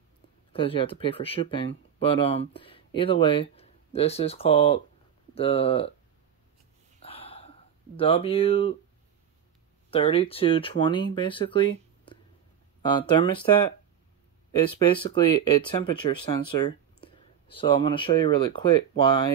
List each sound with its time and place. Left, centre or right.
0.5 s speech: centre
7.0 s a sound: centre
9.8 s speech: centre
14.7 s speech: centre